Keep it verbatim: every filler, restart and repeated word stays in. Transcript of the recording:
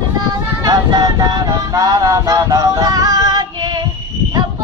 啦啦啦啦啦啦啦。